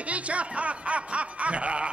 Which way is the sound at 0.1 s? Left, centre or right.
Right.